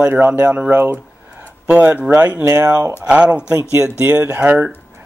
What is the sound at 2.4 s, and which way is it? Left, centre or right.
Speech, right.